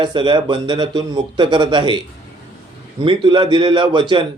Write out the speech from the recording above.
सगळ्या बंधनातून मुक्त करत आहे. मी तुला दिलेलं वचन.